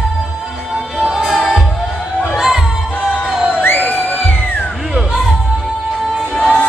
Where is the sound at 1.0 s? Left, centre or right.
Centre.